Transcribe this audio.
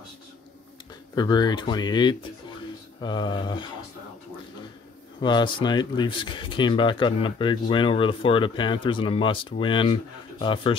February 28th. Last night, Leafs came back on a big win over the Florida Panthers in a must-win. First